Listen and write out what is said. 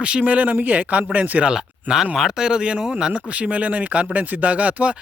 ಕೃಷಿ ಮೇಲೆ ನಮಗೆ ಕಾನ್ಫಿಡೆನ್ಸ್ ಇರಲ್ಲ. ನಾನು ಮಾಡ್ತಾ ಇರೋದು ಏನು, ನನ್ನ ಕೃಷಿ ಮೇಲೆ ನನಗೆ ಕಾನ್ಫಿಡೆನ್ಸ್ ಇದ್ದಾಗ ಅಥವಾ.